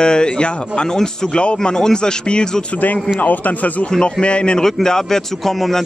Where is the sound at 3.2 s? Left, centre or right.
Left.